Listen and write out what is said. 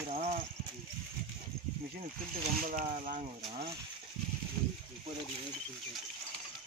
Machine filter ரொம்ப long வரும். 30 அடி ரோடு.